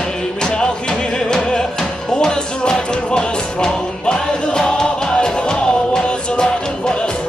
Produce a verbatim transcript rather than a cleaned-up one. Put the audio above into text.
We shall hear what is right and what is wrong. By the law, by the law, what is right and what is